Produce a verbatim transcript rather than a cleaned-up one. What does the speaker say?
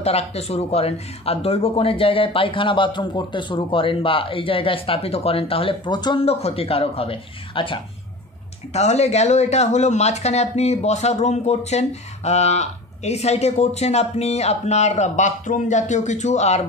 রাখতে শুরু করেন আর দৈবকোণের জায়গায় পায়খানা বাথরুম করতে শুরু করেন বা এই জায়গায় স্থাপিত করেন, তাহলে প্রচণ্ড ক্ষতিকারক হবে। আচ্ছা, তাহলে গেল এটা হলো মাঝখানে আপনি বসার রুম করছেন, এই সাইডে করছেন আপনি আপনার বাথরুম জাতীয় কিছু, আর।